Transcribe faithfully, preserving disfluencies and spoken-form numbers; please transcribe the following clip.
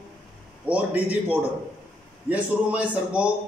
और DG powder. ये शुरू में सर को।